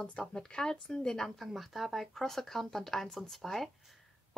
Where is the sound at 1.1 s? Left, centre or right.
Centre.